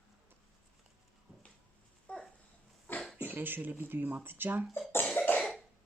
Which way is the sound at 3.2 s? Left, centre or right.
Right.